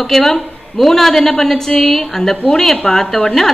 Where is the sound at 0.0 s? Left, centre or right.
Centre.